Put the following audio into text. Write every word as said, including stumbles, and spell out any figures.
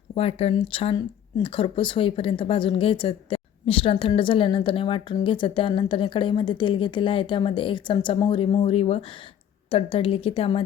वाटण छान खरपूस होईपर्यंत भाजून घ्यायचं. त्या मिश्रण थंड झाल्यानंतर वाटून घ्यायचं. त्यानंतर कढईमध्ये तेल घेतलेलं आहे, त्यामध्ये एक चमचा मोहरी मोहरी व तडतडली की त्यामध्ये.